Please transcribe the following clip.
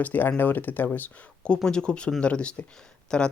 ती अंड्यावर येते त्यावेळेस खूप म्हणजे खूप सुंदर दिसते. तर.